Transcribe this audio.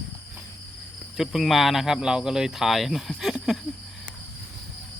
ชุดเพิ่งมานะครับ เราก็เลยถ่ายนะ